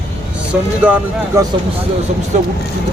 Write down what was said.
ಸಂವಿಧಾನಿಕ ಸಂಸ್ಥೆ ಹುಟ್ಟಿದ.